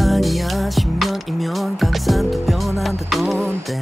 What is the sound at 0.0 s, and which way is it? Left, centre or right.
Music, centre.